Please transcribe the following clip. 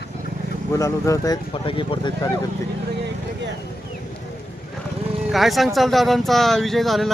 गुलाल उधळत आहेत, फटाके पडत आहेत कार्यकर्ते. काय सांगचाल, दादांचा विजय झालेला?